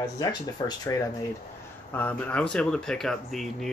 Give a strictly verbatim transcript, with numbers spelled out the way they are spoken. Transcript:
It's actually the first trade I made, um, and I was able to pick up the new.